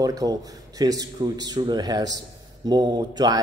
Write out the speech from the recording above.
Vertical twin screw extruder has more dry.